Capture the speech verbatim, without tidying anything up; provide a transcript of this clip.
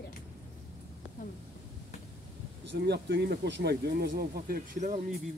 Tamam. Senin yaptığın yemek hoşuma gidiyor. En azından ufak tefek bir şeyler var mı? İyi bir.